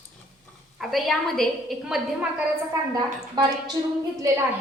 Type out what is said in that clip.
आता यामध्ये एक मध्यम आकाराचा कांदा बारीक चिरून घेतलेला आहे.